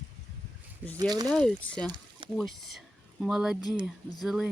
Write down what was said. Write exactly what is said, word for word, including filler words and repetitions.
З'являються ось молоді зелені.